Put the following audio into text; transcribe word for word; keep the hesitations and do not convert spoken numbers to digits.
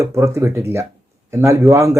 പുറത്തുവിട്ടിട്ടില്ല. എന്നാൽ വിവാഹം.